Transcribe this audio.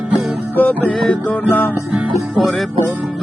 দুঃখ বেদনা। ওরে বন্ধু।